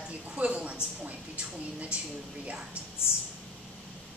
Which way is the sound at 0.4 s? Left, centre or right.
Right.